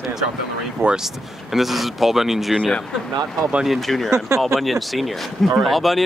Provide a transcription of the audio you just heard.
Chop down the rainforest. And this is Paul Bunyan Jr. Sam, I'm not Paul Bunyan Jr. I'm Paul Bunyan Sr. All right. Paul Bunyan.